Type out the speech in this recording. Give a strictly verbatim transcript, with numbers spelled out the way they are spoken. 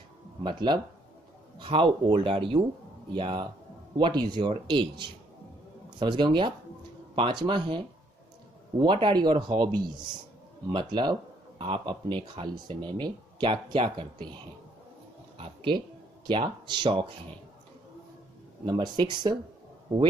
मतलब how old are you या what is your age, समझ गए होंगे आप। पांचवा है what are your hobbies, मतलब आप अपने खाली समय में क्या क्या करते हैं, आपके क्या शौक हैं। Number six,